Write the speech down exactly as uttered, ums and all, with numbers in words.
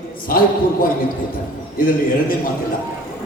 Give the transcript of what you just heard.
ಸಹಾಯಪೂರ್ವಕವಾಗಿ ನಿಂತ್ಕೊಳ್ತಾರೆ. ಇದರಲ್ಲಿ ಎರಡನೇ ಮಾತಿಲ್ಲ.